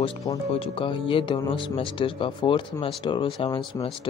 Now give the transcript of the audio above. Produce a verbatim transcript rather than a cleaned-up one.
Postpone हो चुका है। ये दोनों सेमेस्टर का फोर्थ सेमेस्टर और सेवन सेमेस्टर।